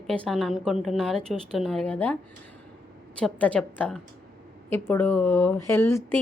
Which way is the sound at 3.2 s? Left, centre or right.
Centre.